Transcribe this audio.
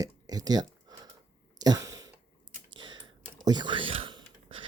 헤드야. 야. 어이구야.